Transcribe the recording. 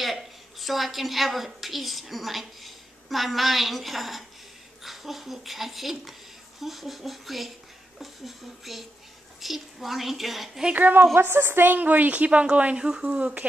So I can have a peace in my mind. I keep wanting to. Hey, Grandma, what's this thing where you keep on going hoo hoo k?